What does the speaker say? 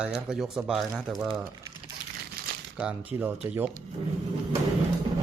นะก็ยกสบายนะ แต่ว่าการที่เราจะยก